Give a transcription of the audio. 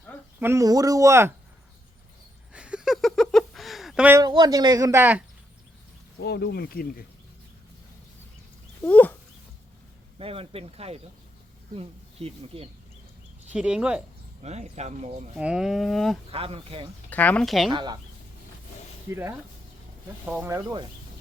มันหมูหรือวัว ทำไมมันอ้วนจังเลยคุณตา โอ้ดูมันกินสิ อู้ แม่มันเป็นไข้เหรอเพิ่งฉีดเมื่อกี้ ฉีดเองด้วย ไม่ตามหมอมา อ๋อ ขามันแข็ง ขามันแข็ง ขาหลักฉีดแล้วแล้วทองแล้วด้วย